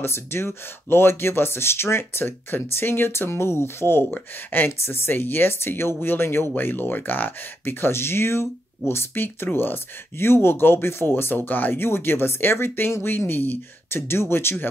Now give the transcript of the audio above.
Us to do. Lord, give us the strength to continue to move forward and to say yes to your will and your way, Lord God, because you will speak through us. You will go before us, oh God. You will give us everything we need to do what you have